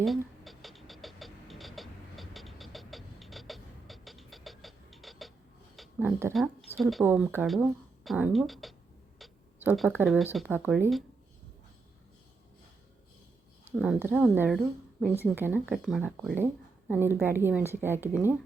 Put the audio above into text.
ನಂತರ ಸ್ವಲ್ಪ ಓಂಕಾಳು ಹಾಗೂ ಸ್ವಲ್ಪ ಕರಿಬೇವು ಸೊಪ್ಪು ಹಾಕ್ಕೊಳ್ಳಿ. ನಂತರ ಒಂದೆರಡು ಮೆಣಸಿನ್ಕಾಯಿನ ಕಟ್ ಮಾಡಿ ಹಾಕ್ಕೊಳ್ಳಿ. ನಾನಿಲ್ಲಿ ಬ್ಯಾಡಗಿ ಮೆಣಸಿನ್ಕಾಯಿ ಹಾಕಿದ್ದೀನಿ.